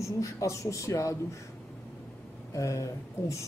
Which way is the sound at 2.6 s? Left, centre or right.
Left.